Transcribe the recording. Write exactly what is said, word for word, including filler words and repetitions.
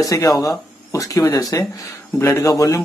से क्या होगा, उसकी वजह से ब्लड का वॉल्यूम।